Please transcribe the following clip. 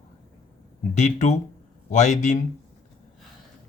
D2 Y দিন।